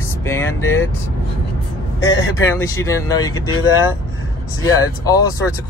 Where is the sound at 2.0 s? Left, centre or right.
Left.